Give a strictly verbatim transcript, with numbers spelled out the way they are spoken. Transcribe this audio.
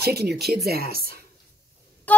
Kicking your kid's ass.